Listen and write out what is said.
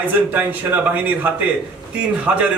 Byzantine সেনাবাহিনীর হাতে 3000-এর।